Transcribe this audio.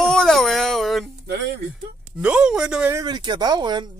La weá, weón. ¿No lo había visto? No, weón, no me había percatado, weón.